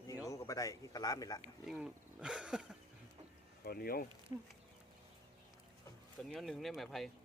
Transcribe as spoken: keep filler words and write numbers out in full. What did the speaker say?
นี่หนูก็บ่ได้ที่ขลามนี่ละ ยิ่ง ข้าวเหนียว ตอนนี้หนึ่งได้ไหมไผ่